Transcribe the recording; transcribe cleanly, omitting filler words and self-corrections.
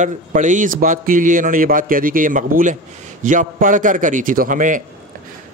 पढ़े ही इस बात के लिए इन्होंने ये बात कह दी कि ये मकबूल है, या पढ़ कर करी थी, तो हमें।